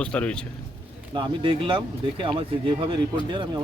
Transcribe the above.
অবস্থা রয়েছে? না, আমি দেখলাম, দেখে আমার যেভাবে রিপোর্ট দেওয়ার আমি।